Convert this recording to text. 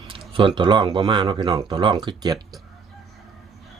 ส่วนตัวร่องบ่มาเนาะพี่น้องตัวร่องคือ7